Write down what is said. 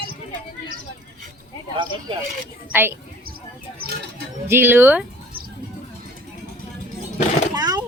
આઈ Jilu.